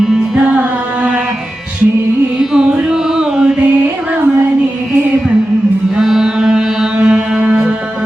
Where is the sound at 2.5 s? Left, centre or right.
Centre.